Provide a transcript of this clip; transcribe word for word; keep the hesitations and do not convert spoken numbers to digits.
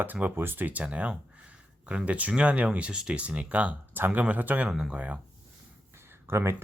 같은 걸 볼 수도 있잖아요. 그런데 중요한 내용이 있을 수도 있으니까 잠금을 설정해 놓는 거예요. 그러면.